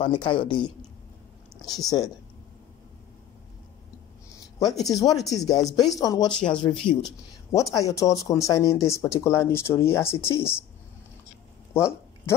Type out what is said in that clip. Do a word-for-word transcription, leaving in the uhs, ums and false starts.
Fani-Kayode, she said. Well, it is what it is, guys. Based on what she has reviewed, what are your thoughts concerning this particular news story as it is? Well, drop